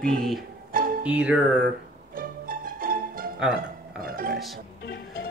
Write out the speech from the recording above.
Be either, I don't know, guys.